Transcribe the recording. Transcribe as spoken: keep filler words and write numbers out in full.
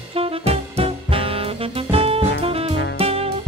(no speech)